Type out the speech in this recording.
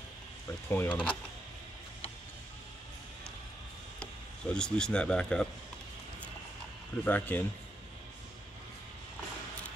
by pulling on them. So I'll just loosen that back up, put it back in.